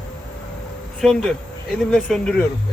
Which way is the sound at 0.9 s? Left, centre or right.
Centre.